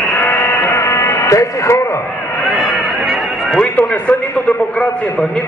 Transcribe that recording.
Тези хора, които не са нито демокрацията, нито